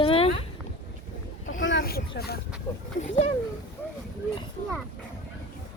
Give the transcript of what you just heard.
Po kolanku trzeba. Wiem, już jak.